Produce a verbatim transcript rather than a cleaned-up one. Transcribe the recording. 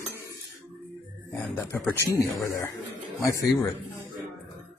And uh, pepperoncini over there, my favorite.